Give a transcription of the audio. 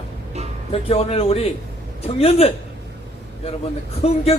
특히 오늘 우리 청년들 여러분 큰.